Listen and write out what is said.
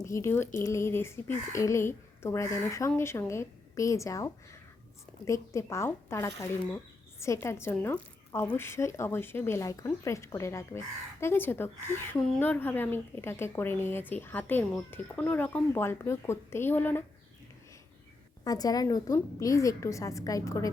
Video এলেই, recipes এলেই তোমরা যেন সঙ্গে সঙ্গে পেয়ে যাও, দেখতে পাও তাড়াতাড়ি, সেটার জন্য অবশ্যই অবশ্যই bell icon press করে রাখবে। দেখেছো তো কী সুন্দরভাবে আমি এটাকে করে নিয়েছি হাতের মধ্যে, কোনো রকম বল প্রয়োগ করতেই হলো না। আর যারা নতুন প্লিজ একটু সাবস্ক্রাইব করে।